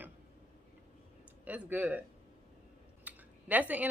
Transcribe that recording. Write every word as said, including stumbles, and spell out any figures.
It's good. That's the end.